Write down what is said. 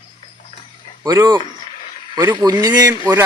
ഒരു കുഞ്ഞിനെയും ഒരു